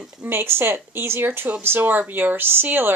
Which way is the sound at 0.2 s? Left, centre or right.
Right.